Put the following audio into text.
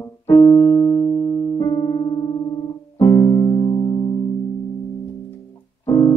(no speech)